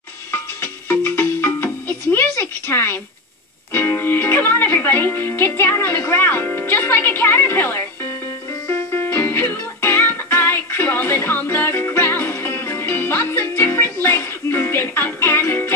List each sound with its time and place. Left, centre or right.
0.3 s music: left
3.7 s speech: left
8.6 s music: left